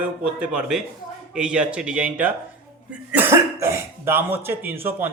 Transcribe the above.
পরতে পারবে। এই যাচ্ছে ডিজাইনটা, দাম হচ্ছে 350।